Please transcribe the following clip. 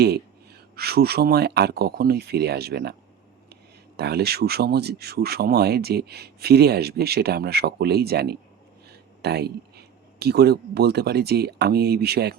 যে সুসময় আর কখনোই ফিরে আসবে না। তাহলে সুসময় যে ফিরে আসবে সেটা আমরা সকলেই জানি। তাই কি করে বলতে পারি যে আমি এই বিষয়ে?